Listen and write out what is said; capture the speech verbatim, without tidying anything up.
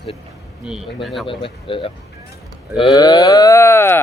นี่ เบิ่งเบิ่งเบิ่งเบิ่งเออเอาเออ